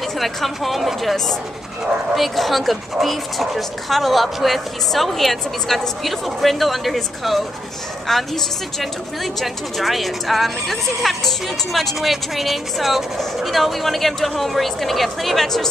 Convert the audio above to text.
He's going to come home and just big hunk of beef to just cuddle up with. He's so handsome. He's got this beautiful brindle under his coat. He's just a gentle, really gentle giant. He doesn't seem to have too much in the way of training, so, you know, we want to get him to a home where he's going to get plenty of exercise.